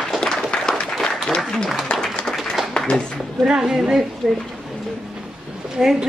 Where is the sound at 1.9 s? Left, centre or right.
Left.